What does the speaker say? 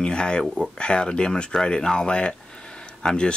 You how to demonstrate it and all that. I'm just